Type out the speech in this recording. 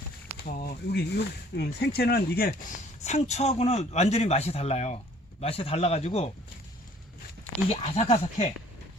여기 생채는 이게 상추하고는 완전히 맛이 달라요. 맛이 달라가지고 이게 아삭아삭해.